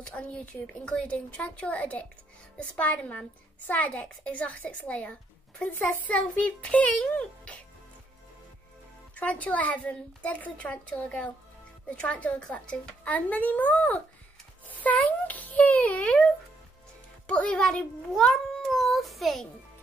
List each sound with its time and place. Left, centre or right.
0.0 s a child's voice: centre
9.1 s a child's voice: left
17.3 s a child's voice: centre